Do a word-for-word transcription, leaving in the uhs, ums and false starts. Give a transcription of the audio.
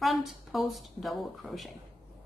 Front post double crochet.